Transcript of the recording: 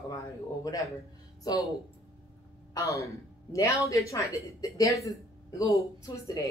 About it or whatever. So now they're trying. There's a little twist to that.